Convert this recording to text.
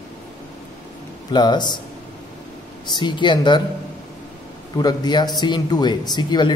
Plus सी के अंदर 2 रख दिया, c into ए, सी की वैल्यू।